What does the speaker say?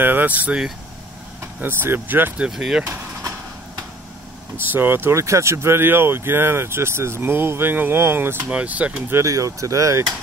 Yeah, that's the objective here. And so I thought I'd catch a video again. It just is moving along. This is my second video today.